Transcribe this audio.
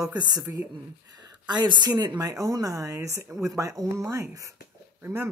Locusts have eaten. I have seen it in my own eyes with my own life. Remember.